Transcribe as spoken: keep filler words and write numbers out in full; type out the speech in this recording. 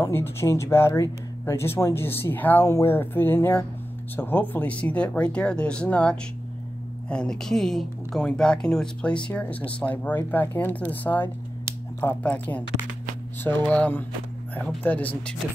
Don't need to change the battery, but I just wanted you to see how and where it fit in there. So hopefully, see that right there, there's a notch, and the key going back into its place here is gonna slide right back into the side and pop back in. So um, I hope that isn't too difficult.